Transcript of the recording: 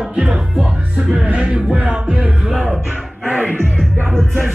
Give a fuck, sipping Henny when I'm in the club. Hey, got potential.